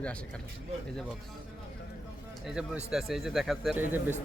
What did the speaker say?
আসে কাঁঠাল। এই যে বক্স, এই যে বসতে আছে, এই যে দেখাচ্ছে, এই যে।